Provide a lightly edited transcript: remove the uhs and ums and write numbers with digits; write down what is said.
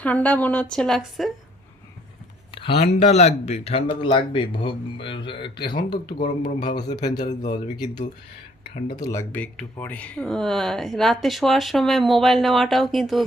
ঠান্ডা মনে হচ্ছে লাগছে। ঠান্ডা লাগবে, ঠান্ডা তো লাগবে। এখন তো একটু গরম গরম ভাব আছে, ফ্যান চালিয়ে দেওয়া যাবে, কিন্তু ঠান্ডা তো লাগবে একটু পরে। রাতে শোয়ার সময় মোবাইল নেওয়াটাও কিন্তু।